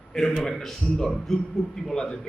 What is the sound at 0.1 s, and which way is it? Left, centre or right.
Speech, centre.